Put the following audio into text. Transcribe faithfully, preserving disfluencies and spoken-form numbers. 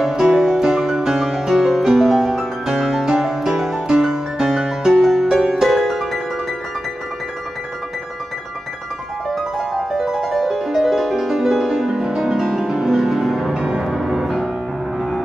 (no speech)